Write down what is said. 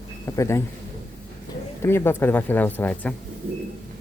Добрий день. Ти мені, будь ласка, два філе оселедця.